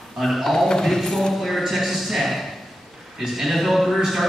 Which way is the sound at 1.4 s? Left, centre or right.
Centre.